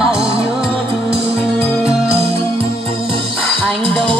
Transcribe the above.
Nhớ thương anh đâu.